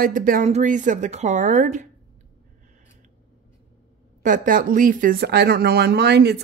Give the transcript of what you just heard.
The boundaries of the card. But that leaf is, I don't know, on mine it's